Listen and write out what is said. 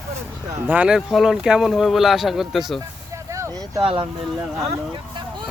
ধানের ফলন কেমন হবে বলে আশা করতেছো? এই তো আলহামদুলিল্লাহ ভালো।